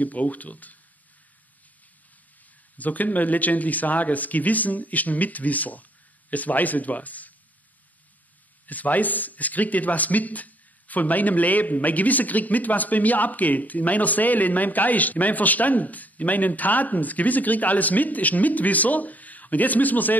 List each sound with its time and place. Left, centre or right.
0.0 s speech: left
2.8 s speech: left
8.6 s speech: left